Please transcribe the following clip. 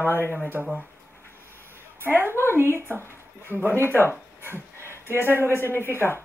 Madre que me tocó. Es bonito. ¿Bonito? ¿Tú ya sabes lo que significa?